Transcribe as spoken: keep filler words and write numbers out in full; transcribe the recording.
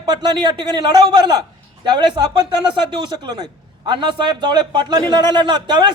पाटलांनी या ठिकाणी लढा उभारला, त्यावेळेस आपण त्यांना साथ देऊ शकलो नाही. अण्णासाहेब जावळे पाटलांनी लढा लढला त्यावेळेस.